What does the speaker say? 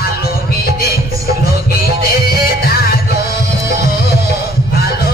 ଲଗେଇ ଦେ, ଲଗେଇ ଦେ ଦାଗ।